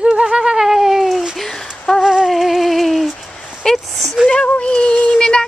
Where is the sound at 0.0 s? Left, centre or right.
Centre.